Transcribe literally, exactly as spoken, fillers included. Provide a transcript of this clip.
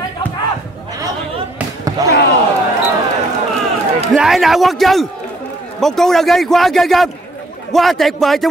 Lại là Quốc Dư, một cú đã gây quá ghê gớm, quá tuyệt vời.